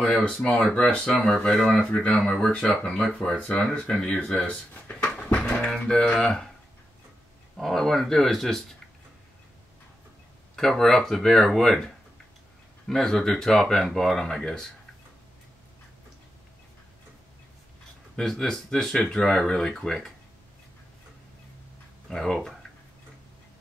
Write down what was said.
I have a smaller brush somewhere, but I don't have to go down to my workshop and look for it, so I'm just going to use this. And all I want to do is just cover up the bare wood. May as well do top and bottom, I guess. This should dry really quick, I hope.